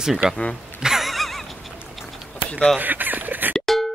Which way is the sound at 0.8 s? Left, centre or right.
Centre.